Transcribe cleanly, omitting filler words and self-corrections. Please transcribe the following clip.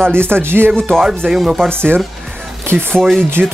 Jornalista Diego Torbes, aí o meu parceiro, que foi dito